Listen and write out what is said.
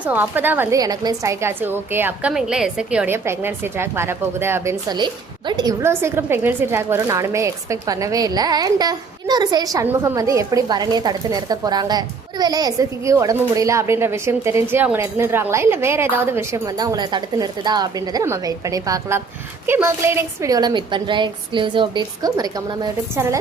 So அப்போ தான் வந்து எனக்குமே ஸ்ட்ரைக் ஆச்சு, ஓகே அப்கமிங்கில் எஸ்எக்கியோடைய ப்ரெக்னன்சி ட்ராக் வரப்போகுது அப்படின்னு சொல்லி. பட் இவ்வளோ சீக்கிரம் ப்ரெக்னன்சி ட்ராக் வரும் நானுமே எக்ஸ்பெக்ட் பண்ணவே இல்லை. அண்ட் இன்னொரு சைடு சண்முகம் வந்து எப்படி பரணியை தடுத்து நிறுத்த போகிறாங்க? ஒருவேளை எஸ்எஸ்கிக்கு உடம்பு முடியல அப்படின்ற விஷயம் தெரிஞ்சு அவங்க நிறுத்துறாங்களா, இல்லை வேற ஏதாவது விஷயம் வந்து அவங்கள தடுத்து நிறுத்துதா அப்படின்றத நம்ம வெயிட் பண்ணி பார்க்கலாம். ஓகே மக்களே, நெக்ஸ்ட் வீடியோவில் மீட் பண்ணுறேன். எக்ஸ்க்ளூசிவ் அப்டேட்ஸ்க்கு மறக்காம நம்ம யூடியூப் சேனலை.